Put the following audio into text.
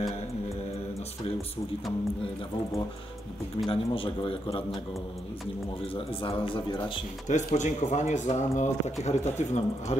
Na swoje usługi tam dawał, bo gmina nie może go jako radnego z nim umowy zawierać. To jest podziękowanie za no, takie charytatywną.